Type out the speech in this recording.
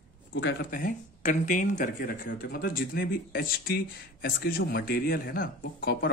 को क्या करते हैं, कंटेन करके रखे होते हैं। मतलब जितने भी HTS के जो मटेरियल है ना, वो कॉपर।